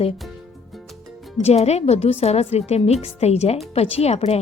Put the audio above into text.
જ્યારે બધું સરસ રીતે મિક્સ થઈ જાય પછી આપણે